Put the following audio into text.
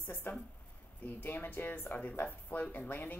System. The damages are the left float and landing.